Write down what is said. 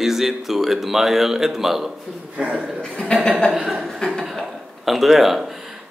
Easy to admire Edmar. Andrea.